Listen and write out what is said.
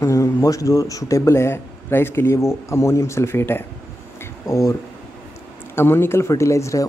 Most जो suitable है rice के लिए वो अमोनियम सल्फेट है। और अमोनिकल फर्टिलाइज़र है।